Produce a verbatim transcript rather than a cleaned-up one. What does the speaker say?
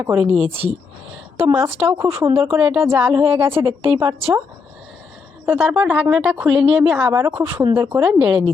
করে নিয়েছি। তো মাছটাও খুব সুন্দর করে এটা জাল হয়ে গেছে, দেখতেই পাচ্ছ। তো তারপর ঢাকনাটা খুলে নিয়ে আমি আবারও খুব সুন্দর করে নেড়ে নিচ্ছি।